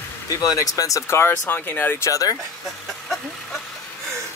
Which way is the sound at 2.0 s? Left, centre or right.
Left.